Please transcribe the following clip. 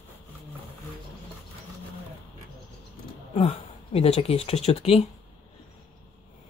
No, widać jaki jest czyściutki.